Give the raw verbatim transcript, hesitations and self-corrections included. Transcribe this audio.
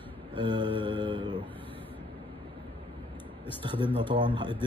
آه، استخدمنا طبعا.